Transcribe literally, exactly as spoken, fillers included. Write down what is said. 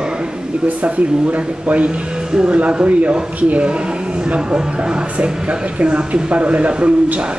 Di questa figura che poi urla con gli occhi e la bocca secca perché non ha più parole da pronunciare.